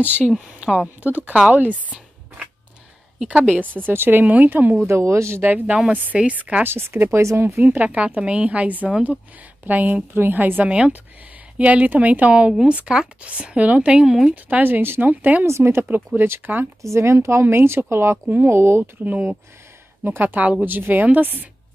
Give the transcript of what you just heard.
Gente, ó, tudo caules e cabeças. Eu tirei muita muda hoje, deve dar umas 6 caixas que depois vão vir pra cá também enraizando, pro enraizamento. E ali também estão alguns cactos. Eu não tenho muito, tá, gente? Não temos muita procura de cactos. Eventualmente eu coloco um ou outro no catálogo de vendas.